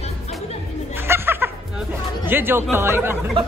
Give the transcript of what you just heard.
ये जोक था भाई का।